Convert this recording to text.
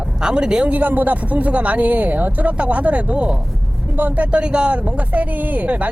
아무리 내연기관보다 부품수가 많이 줄었다고 하더라도 한번 배터리가 뭔가 셀이